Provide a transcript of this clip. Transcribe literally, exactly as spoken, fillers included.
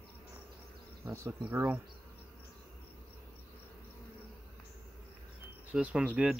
Nice looking girl. So this one's good.